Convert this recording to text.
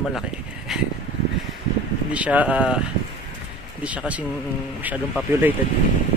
Malaki. Hindi siya kasing masyadong populated.